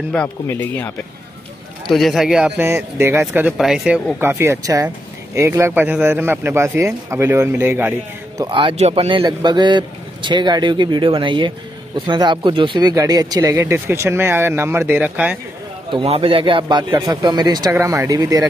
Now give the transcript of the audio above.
में आपको मिलेगी यहाँ पे। तो जैसा कि आपने देखा इसका जो प्राइस है वो काफ़ी अच्छा है, 1,50,000 में अपने पास ये अवेलेबल मिलेगी गाड़ी। तो आज जो अपन ने लगभग 6 गाड़ियों की वीडियो बनाई है, उसमें से आपको जो सी भी गाड़ी अच्छी लगे डिस्क्रिप्शन में अगर नंबर दे रखा है तो वहाँ पे जाके आप बात कर सकते हो। मेरी इंस्टाग्राम आईडी भी दे रखी।